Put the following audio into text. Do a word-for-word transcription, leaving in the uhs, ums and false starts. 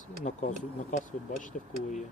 Наказу, наказ, от бачите, в кого є.